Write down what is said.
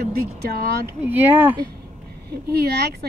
A big dog. Yeah. He acts like.